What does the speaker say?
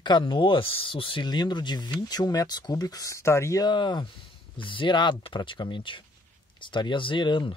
Canoas, o cilindro de 21 metros cúbicos estaria zerado praticamente. Estaria zerando.